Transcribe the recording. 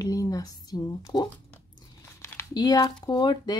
Perlina 5. E a cor